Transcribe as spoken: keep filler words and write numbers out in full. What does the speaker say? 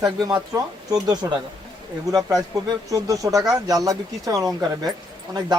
থাকবে মাত্র চোদ্দোশো টাকা। এগুলা প্রাইস পড়বে চোদ্দোশো টাকা। যার লাগবে ক্রিস্টাল অলঙ্কারের ব্যাগ, অনেক দাম।